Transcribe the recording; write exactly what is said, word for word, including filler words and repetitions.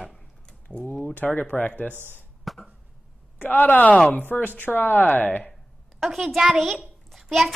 Ooh, target practice. Got him! First try. Okay, Daddy, we have to.